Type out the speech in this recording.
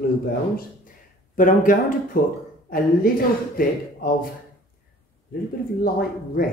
Bluebells, but I'm going to put a little bit of light red.